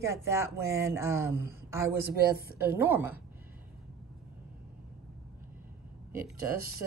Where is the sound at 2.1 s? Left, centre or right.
Right.